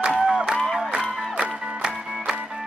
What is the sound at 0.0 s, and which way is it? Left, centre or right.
Music, centre.